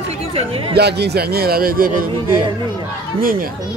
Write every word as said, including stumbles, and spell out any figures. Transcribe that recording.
Ya quinceañera, ve, ve, ve, niña. Niña.